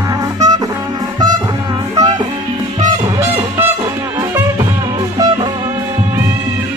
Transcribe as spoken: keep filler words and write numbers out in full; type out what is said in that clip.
(no speech)